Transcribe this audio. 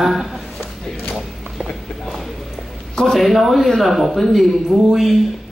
Có thể nói là một cái niềm vui.